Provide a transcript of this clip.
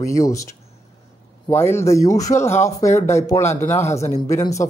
Be used. While the usual half-wave dipole antenna has an impedance of